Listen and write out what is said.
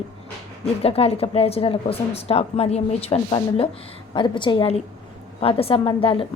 దీర్ఘకాలిక ప్రయోజనాల కోసం స్టాక్ మరియు మ్యూచువల్ ఫండ్లో మదుపు చేయాలి. పాత సంబంధాలు.